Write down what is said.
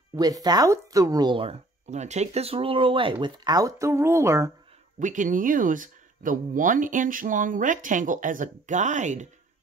Without the ruler, we're going to take this ruler away. Without the ruler, we can use the 1 inch long rectangle as a guide.